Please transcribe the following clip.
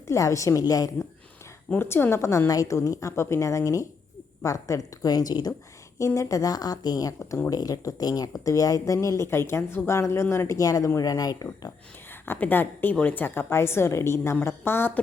ആവശ്യമില്ലായിരുന്നു. മുറിച്ച് വന്നപ്പോൾ നന്നായി തോന്നി. അപ്പോൾ പിന്നെ അതങ്ങനെ വറുത്തെടുക്കുകയും ചെയ്തു. എന്നിട്ടതാ ആ തേങ്ങാക്കൊത്തും കൂടി അതിലിട്ടു. തേങ്ങാക്കൊത്ത് ഇത് തന്നെയല്ലേ കഴിക്കാൻ സുഖമാണല്ലോ എന്ന് പറഞ്ഞിട്ട് ഞാനത് മുഴുവനായിട്ട് കേട്ടോ. അപ്പോൾ ഇത് അടിപൊളി ചക്കപ്പായസം റെഡി. നമ്മുടെ പാത്രം.